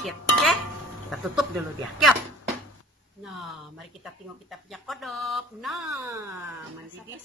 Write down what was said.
Okey, kita tutup dulu dia. Okey. Nah, mari kita tengok kita punya kodop. Nah, mendidih.